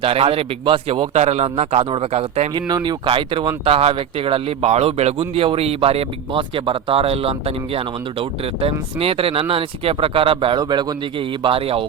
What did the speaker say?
ಆದ್ರೆ ಬಿಗ್ ಬಾಸ್ಗೆ ಹೋಗ್ತಾರಲ್ಲ ಅದನ್ನ ಕಾದ್ ನೋಡ್ಬೇಕಾಗುತ್ತೆ. ಇನ್ನು ನೀವು ಕಾಯ್ತಿರುವಂತಹ ವ್ಯಕ್ತಿಗಳಲ್ಲಿ ಬಾಳು ಬೆಳಗುಂದಿ ಅವರು ಈ ಬಾರಿಯ ಬಿಗ್ ಬಾಸ್ಗೆ ಬರ್ತಾರ ಇಲ್ಲ ಅಂತ ನಿಮ್ಗೆ ಅನ್ನೋ ಒಂದು ಡೌಟ್ ಇರುತ್ತೆ. ಸ್ನೇಹಿತರೆ, ನನ್ನ ಅನಿಸಿಕೆಯ ಪ್ರಕಾರ ಬಾಳು ಬೆಳಗುಂದಿಗೆ ಈ ಬಾರಿ.